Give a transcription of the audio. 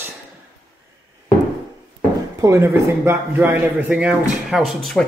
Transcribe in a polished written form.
Pulling everything back and drying everything out. House had sweat.